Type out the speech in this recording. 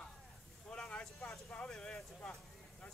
无人爱100，100好袂卖？100。